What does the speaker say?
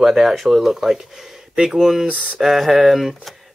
Where they actually look like big ones.